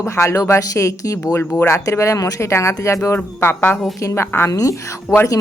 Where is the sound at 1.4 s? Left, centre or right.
Left.